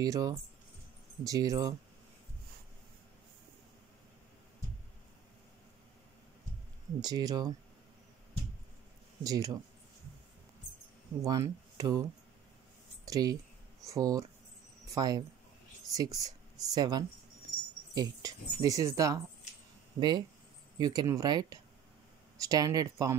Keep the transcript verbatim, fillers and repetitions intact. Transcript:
Zero zero zero zero one two three four five six seven eight. This is the way you can write standard form.